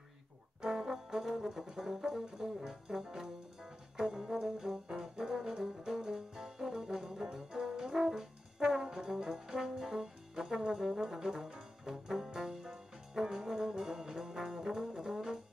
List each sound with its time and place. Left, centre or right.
0.6 s brass instrument: right
11.8 s trombone: centre
15.0 s brass instrument: centre